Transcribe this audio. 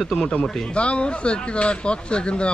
তো মোটামুটি। দাম উঠছে, কি তারা করছে কিন্তু।